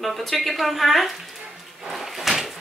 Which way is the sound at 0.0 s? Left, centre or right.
Centre.